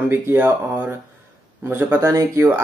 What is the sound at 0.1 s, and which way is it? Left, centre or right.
Speech, right.